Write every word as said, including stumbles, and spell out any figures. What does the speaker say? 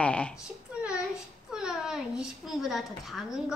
십 분은 십 분은 이십 분보다 더 작은 거.